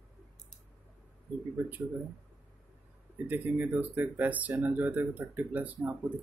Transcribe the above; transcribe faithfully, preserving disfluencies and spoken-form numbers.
ये भी बच्चों का है। ये देखेंगे दोस्तों एक बेस्ट चैनल जो है तो थर्टी प्लस में आपको।